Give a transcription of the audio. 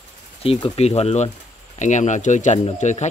Chim cực kỳ thuần luôn. Anh em nào chơi trần hoặc chơi khách.